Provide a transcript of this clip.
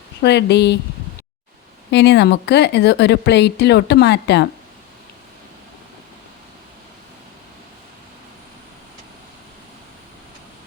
Ready. ഇനി നമുക്ക് ഇത് ഒരു പ്ലേറ്റിലോട്ട് മാറ്റാം.